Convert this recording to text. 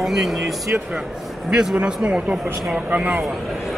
Выполнение сетка без выносного топочного канала.